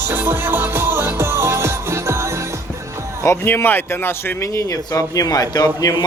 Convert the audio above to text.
Обнімайте нашу іменинницю, обнімайте, обнімайте.